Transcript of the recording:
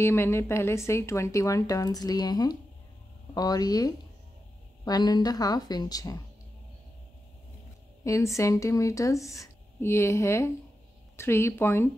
ये मैंने पहले से ही 21 टर्न्स लिए हैं और ये 1.5 इंच है। इन सेंटीमीटर्स ये है 3.